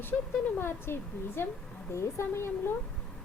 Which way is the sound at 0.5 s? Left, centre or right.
Left.